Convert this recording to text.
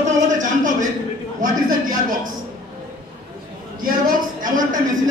আমাদের জানতে হবে what is the gear box. Gear box এমন একটা মেশিন।